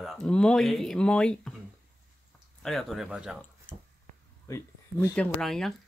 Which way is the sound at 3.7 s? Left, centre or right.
Centre.